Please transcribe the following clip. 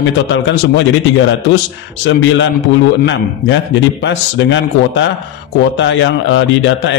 Kami totalkan semua jadi 396 ya. Jadi pas dengan kuota yang di data.